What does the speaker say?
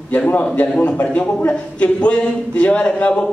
De algunos partidos populares que pueden llevar a cabo.